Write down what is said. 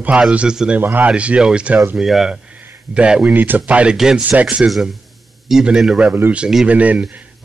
Positive sister named Ahadi, she always tells me that we need to fight against sexism, even in the revolution, even in